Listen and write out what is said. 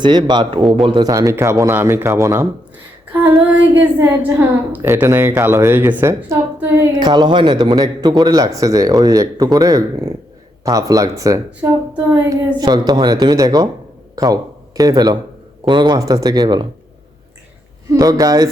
But ও বলতেছে আমি খাবো না, আমি খাবো না। কালো হয়ে গেছে এটা। এটা নাকি কালো হয়ে গেছে। শক্ত হয়ে গেছে। কালো হয় না তো, মানে একটু করে লাগছে, যে ওই একটু করে তাপ লাগছে। শক্ত হয়ে গেছে। শক্ত হয় না, তুমি দেখো, খাও, খেয়ে ফেলো, কোনো রকম আস্তে আস্তে খেয়ে ফেলো। তো গাইস।